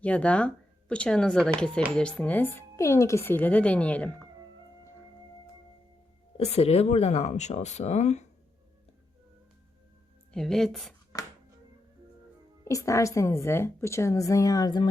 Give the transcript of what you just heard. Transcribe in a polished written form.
Ya da bıçağınızla da kesebilirsiniz. Gelin ikisiyle de deneyelim. Isırığı buradan almış olsun. Evet. İsterseniz de bıçağınızın yardımı.